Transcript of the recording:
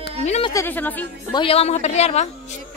A mí no me estés diciendo así. Vos y yo vamos a perder, ¿va?